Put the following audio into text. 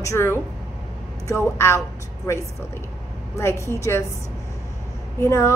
Drew go out gracefully. Like, he just, you know,